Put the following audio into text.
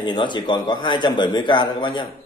Thì nó chỉ còn có 270k thôi các bác nhá.